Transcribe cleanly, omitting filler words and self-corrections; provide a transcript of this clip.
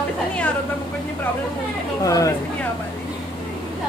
वापस नहीं आ रहा था, मुझको इतनी प्रॉब्लम हो गई थी, मैं वापस नहीं आ पा रही।